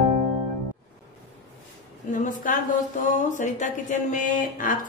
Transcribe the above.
नमस्कार दोस्तों, सरिता किचन में आप।